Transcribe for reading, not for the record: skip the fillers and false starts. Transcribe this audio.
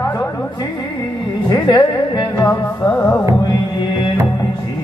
전치시대 각사우이는.